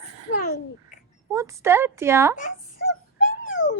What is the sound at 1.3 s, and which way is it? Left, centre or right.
Speech, centre.